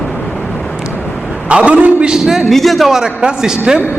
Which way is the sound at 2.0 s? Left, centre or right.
Centre.